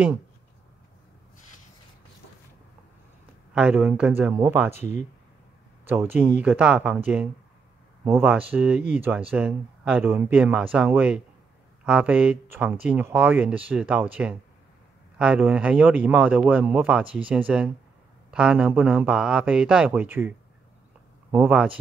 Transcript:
艾伦跟着魔法旗走进一个大房间，魔法师一转身，艾伦便马上为阿飞闯进花园的事道歉。艾伦很有礼貌地问魔法旗先生，他能不能把阿飞带回去？魔法旗。